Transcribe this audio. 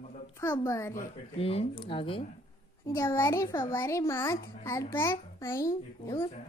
February. आगे। January, February, March, April, May, June.